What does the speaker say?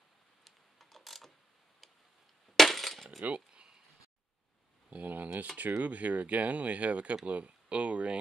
There we go. Then on this tube here again, we have a couple of O-rings.